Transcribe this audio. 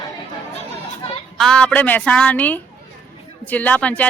આ આપણે મહેસાણાની જિલ્લા પંચાયત.